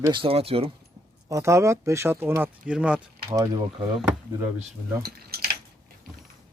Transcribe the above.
5 tane atıyorum. At abi at. 5 at, 10 at, 20 at. Haydi bakalım. Bira bismillah.